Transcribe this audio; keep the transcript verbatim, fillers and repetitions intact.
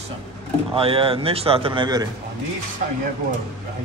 A je, ništa ja tebi ne vjerujem. A nisam jebo.